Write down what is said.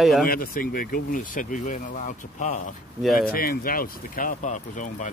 And we had a thing where governors said we weren't allowed to park. And it turns out the car park was owned by